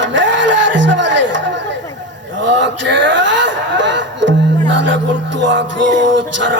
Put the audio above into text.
ಮೇಲೇರಿಸಬಲ್ಲೆ. ಯಾಕೆ ನನಗುಂಟು ಅಗೋಚರ.